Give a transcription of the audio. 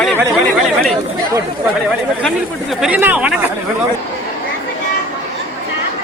பெரியண்ணா வணக்கம்.